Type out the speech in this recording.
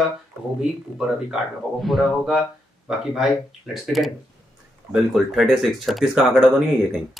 वो भी ऊपर अभी कार्ड में पॉपअप हो रहा होगा। बाकी भाई let's begin. बिल्कुल 36 36 का आंकड़ा तो नहीं है ये कहीं?